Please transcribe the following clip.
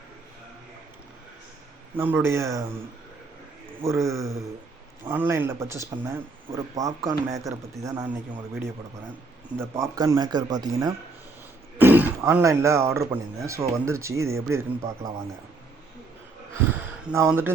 நம்மளுடைய ஒரு ஆன்லைனில் பர்ச்சேஸ் பண்ண ஒரு பாப்கார்ன் மேக்கரை பற்றி தான் நான் இன்றைக்கி உங்களுக்கு வீடியோ போட போகிறேன். இந்த பாப்கார்ன் மேக்கர் பார்த்தீங்கன்னா ஆன்லைனில் ஆர்டர் பண்ணியிருந்தேன். ஸோ வந்துருச்சு. இது எப்படி இருக்குன்னு பார்க்கலாம் வாங்க. நான் வந்துட்டு.